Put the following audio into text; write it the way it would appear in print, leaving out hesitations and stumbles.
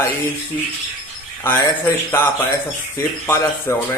A essa etapa, a essa separação, né?